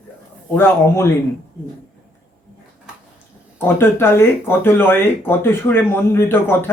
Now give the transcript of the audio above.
ওরা অমলিন। কত তালে কত লয়ে কত সুরে মন্দ্রিত কথা।